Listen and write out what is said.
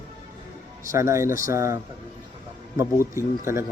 Sana ay nasa mabuting kalagayan.